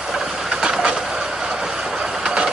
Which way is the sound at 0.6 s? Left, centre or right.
Centre.